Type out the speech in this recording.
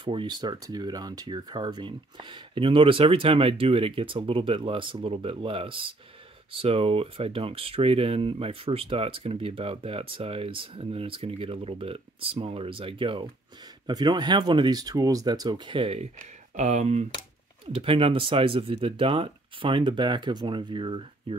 Before you start to do it onto your carving. And you'll notice every time I do it, it gets a little bit less, a little bit less. So if I dunk straight in, my first dot's going to be about that size, and then it's going to get a little bit smaller as I go. Now, if you don't have one of these tools, that's okay. Depending on the size of the dot, find the back of one of your